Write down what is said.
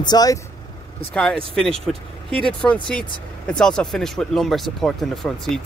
Inside, this car is finished with heated front seats. It's also finished with lumbar support in the front seats.